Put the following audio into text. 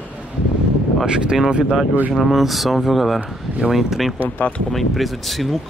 Acho que tem novidade hoje na mansão, viu, galera? Eu entrei em contato com uma empresa de sinuca.